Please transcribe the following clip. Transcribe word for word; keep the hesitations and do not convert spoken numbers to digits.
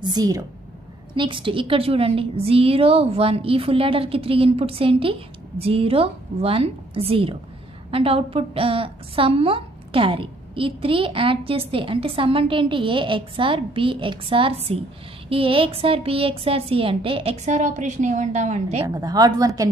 Zero. Next ఇక్కడ చూడండి, zero one. ఈ ఫుల్ యాడర్కి త్రీ ఇన్పుట్స్ ఏంటి? Zero one zero. అంటే output some carry. ఈ త్రీ యాడ్ చేస్తే, అంటే సమ్ అంటే ఏంటి? A X O R B X O R C. ఈ ఏఎక్స్ఆర్ బిఎక్స్ఆర్ సి అంటే ఎక్స్ఆర్ ఆపరేషన్ ఏమంటామంటే కదా, hard one can.